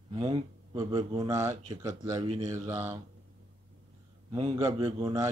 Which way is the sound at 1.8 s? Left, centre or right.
Centre.